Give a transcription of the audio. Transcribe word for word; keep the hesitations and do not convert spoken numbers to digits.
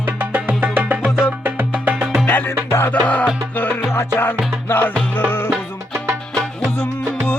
Kuzum kuzum, elimde da kır açan nazlı kuzum. Kuzum.